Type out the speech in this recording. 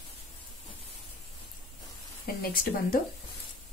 And next ಬಂದು.